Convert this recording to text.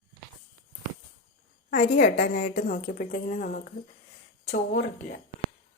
അരി ആട്ടാനായിട്ട് നോക്കിയപ്പോഴത്തേക്കിനും നമുക്ക് ചോറില്ല.